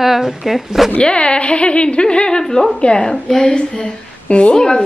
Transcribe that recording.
Okej. Yeah, nu är vloggen. Ja, just det. Wow.